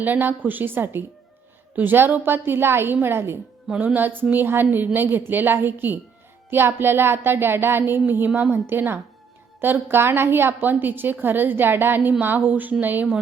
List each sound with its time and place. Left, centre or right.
0.0 s a woman's voice: right
3.7 s a woman's voice: right